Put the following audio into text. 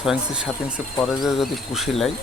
6 ইঞ্চি 7 ইঞ্চি পরে যে যদি কুশি লাই।